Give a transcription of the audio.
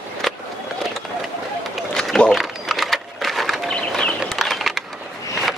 Wow.